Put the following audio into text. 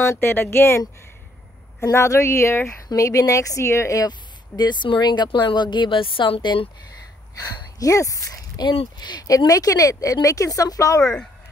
Planted again another year, maybe next year, if this moringa plant will give us something. Yes, and it making some flower.